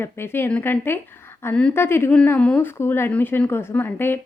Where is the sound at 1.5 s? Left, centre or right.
Centre.